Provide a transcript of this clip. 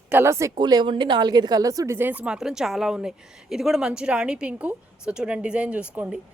Colours ఎక్కువ లేవండి, 4-5 colours, designs మాత్రం చాలా ఉన్నాయి. ఇది కూడా మంచి రాణి పింకు. సో చూడండి, డిజైన్ చూసుకోండి.